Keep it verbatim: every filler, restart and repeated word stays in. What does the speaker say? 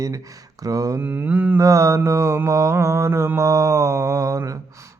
ক্রন্দন মর্মর।